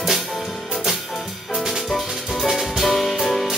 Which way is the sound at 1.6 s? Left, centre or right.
Centre.